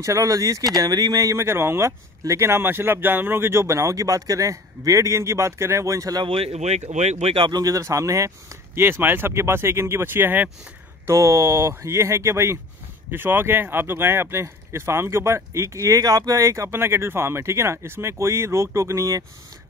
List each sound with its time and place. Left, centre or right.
0.0 s speech: right
0.7 s speech: right
1.4 s speech: right
7.4 s speech: right
8.7 s speech: right
11.1 s speech: right
13.1 s speech: right